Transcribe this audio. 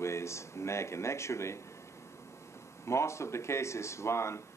With neck, and actually most of the cases one